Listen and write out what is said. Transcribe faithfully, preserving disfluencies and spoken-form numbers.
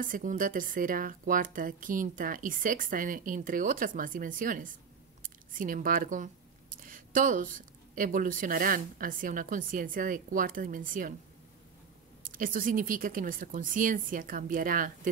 Segunda, tercera, cuarta, quinta y sexta, entre otras más dimensiones. Sin embargo, todos evolucionarán hacia una conciencia de cuarta dimensión. Esto significa que nuestra conciencia cambiará de